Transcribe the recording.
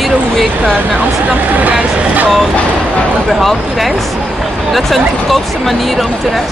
Hoe ik naar Amsterdam toe reis of gewoon überhaupt reis. Dat zijn de goedkoopste manieren om te reizen.